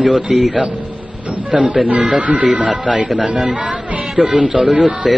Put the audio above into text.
โยธีครับ ท่านเป็นรัฐมนตรีมหาดไทยขณะนั้น เจ้าคุณสรยุทธเส